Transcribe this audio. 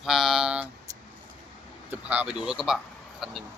จะพาไปดูรถกระบะคันหนึ่ง